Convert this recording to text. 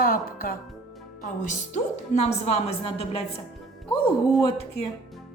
Шапка. А ось тут нам з вами знадобляться колготки.